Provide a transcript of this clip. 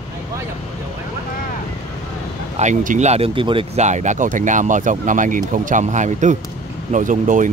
Anh chính là đương kim vô địch giải đá cầu Thành Nam mở rộng năm 2024, nội dung đôi.